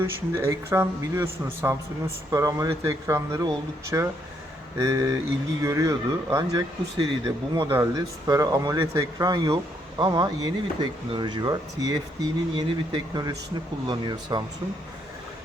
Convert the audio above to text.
Şimdi ekran, biliyorsunuz Samsung'un Super AMOLED ekranları oldukça ilgi görüyordu. Ancak bu seride, bu modelde Super AMOLED ekran yok. Ama yeni bir teknoloji var. TFT'nin yeni bir teknolojisini kullanıyor Samsung.